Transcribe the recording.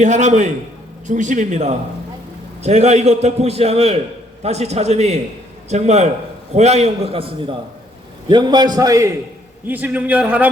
하남의 중심입니다. 제가 이곳 덕풍시장을 다시 찾으니 정말 고향에 온 것 같습니다. 연말 사이 26년 하남.